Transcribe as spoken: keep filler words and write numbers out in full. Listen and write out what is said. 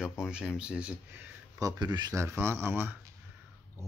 Japon şemsiyesi, papirüsler falan ama.